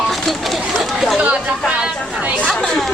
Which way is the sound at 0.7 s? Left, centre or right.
Centre.